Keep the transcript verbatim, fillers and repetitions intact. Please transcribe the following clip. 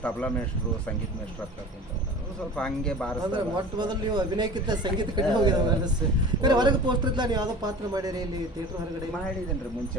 ತಬಲಾ ಮೇಷ್ಟ್ರು, ಸಂಗೀತ ಮೇಷ್ಟ್ರು ಹತ್ರ ಕುಂತ ಸ್ವಲ್ಪ ಹಂಗೆ ಬಾರಿಸ್ತಾ. ಅಂದ್ರೆ ಮೊಟ್ಟ ಮೊದಲು ನೀವು ಅಭಿನಯಕ್ಕಿಂತ ಸಂಗೀತ ಕಡೆ ಹೋಗಿದ ಮನಸ್ಸು. ಬೇರೆ ಹೊರಗೆ ಪೋಸ್ಟರ್ ಇದ್ಲ, ನೀವು ಯಾವ್ದೋ ಪಾತ್ರ ಮಾಡಿರಿ ಇಲ್ಲಿ ಥಿಯೇಟರ್ ಹೊರಗಡೆ? ಮಾಡಿದೇನ್ರಿ ಮುಂಚೆ.